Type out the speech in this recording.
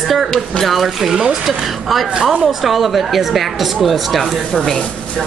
Start with Dollar Tree. Almost all of it is back to school stuff for me.